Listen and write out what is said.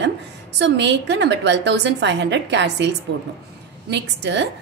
So மேக்கு நம்ம 12,500 cash sales போடணும். Next.